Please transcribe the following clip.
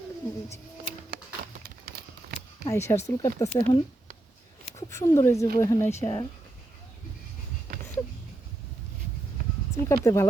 আইসার চুল কাটতেছে এখন, খুব সুন্দর হয়ে যাবো এখন। আইসা চুল কাটতে ভালো।